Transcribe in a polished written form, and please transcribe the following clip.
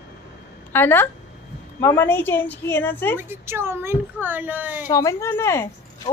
है ना? मम्मा ने ही चेंज किए ना सिर्फ। मुझे चाउमीन खाना है। चाउमीन खाना है?